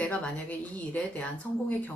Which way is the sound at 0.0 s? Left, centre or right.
Centre.